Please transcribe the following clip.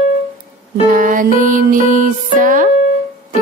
धा नी नी सा।